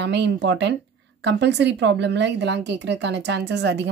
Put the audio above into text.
எல்லாமே important. Compulsory ப்ராப்ளமில் இதெல்லாம் கேட்குறதுக்கான chances அதிகம்.